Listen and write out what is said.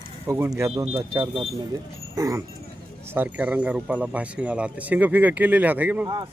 बघून घ्या, दोन दात चार दातमध्ये सारख्या रंगारूपाला भाशिंगाला. आता शिंग फिंग केलेले आता की मग.